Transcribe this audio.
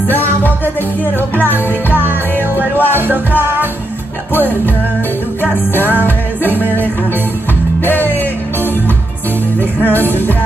Amo que te quiero platicar, yo vuelvo a tocar la puerta de tu casa, a ver si me dejas, hey, si me dejas entrar.